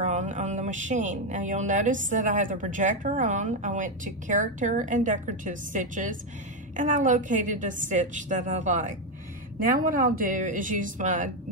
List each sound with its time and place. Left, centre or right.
0.0 s speech: right